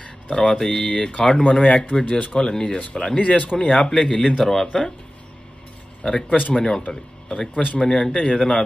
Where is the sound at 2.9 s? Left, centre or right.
Left.